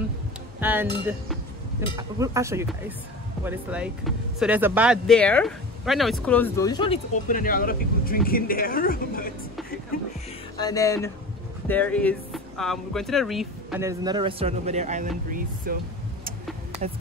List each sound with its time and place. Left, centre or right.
0.6 s speech: centre
2.0 s speech: centre; by 9.3 s left
10.6 s speech: centre; by 15.8 s right